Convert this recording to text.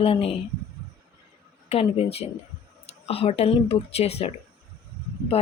అని కనిపించింది. ఆ హోటల్ని బుక్ చేశాడు.